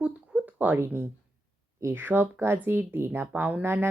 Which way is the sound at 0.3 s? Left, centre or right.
Right.